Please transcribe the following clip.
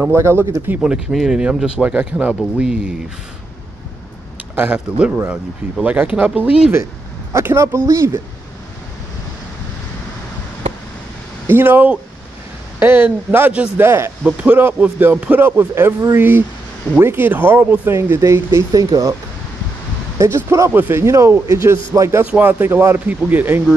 I'm like, I look at the people in the community, I'm just like, I cannot believe I have to live around you people. Like, I cannot believe it. I cannot believe it. You know, and not just that, but put up with them, put up with every wicked, horrible thing that they think up, and just put up with it. You know, it just like, that's why I think a lot of people get angry.